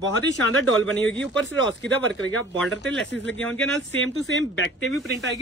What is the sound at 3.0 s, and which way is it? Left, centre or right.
Speech, left.